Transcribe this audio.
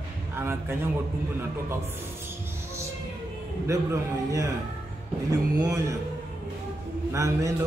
Anakanyangwa tumbo inatoka. Debra mwenyewe nilimuonya na ameenda.